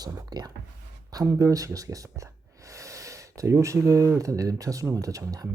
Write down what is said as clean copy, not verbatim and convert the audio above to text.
써볼게요. 판별식을 쓰겠습니다. 자, 요 식을 일단 내림차순을 먼저 정리합니다.